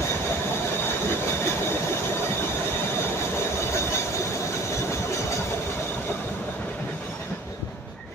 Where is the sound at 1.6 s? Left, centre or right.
Left.